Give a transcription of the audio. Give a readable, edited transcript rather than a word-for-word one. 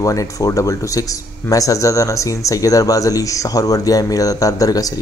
184226। मैं सज्जादा नसीन सैयद अरबाज़ अली शहर वर्दिया मीरा दातार दरगाह शरीफ।